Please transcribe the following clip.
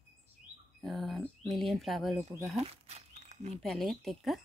Million flower ලොකු ගහ මේ පැලේත් එක්ක.